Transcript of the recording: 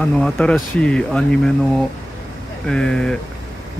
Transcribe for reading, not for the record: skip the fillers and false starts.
新しいアニメの、